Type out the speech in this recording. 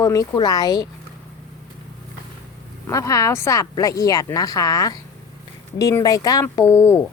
อร์มิคูไลท์ มะพร้าวสับละเอียดนะคะ ดินใบก้ามปู